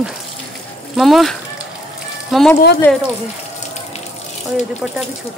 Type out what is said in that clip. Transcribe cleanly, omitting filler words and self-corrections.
मम्मा, मम्मा, बहुत लेट हो गए और ये दुपट्टा भी छूट।